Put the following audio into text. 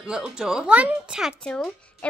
Little duck. One turtle.